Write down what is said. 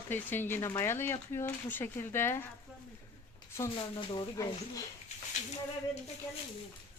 İçin yine mayalı yapıyoruz bu şekilde. Sonlarına doğru geldik. Bizim eve verin de gelin.